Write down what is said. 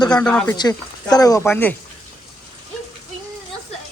ఎందుకంటున్నావు పిచ్చి? సరే, ఓ పని చేయి.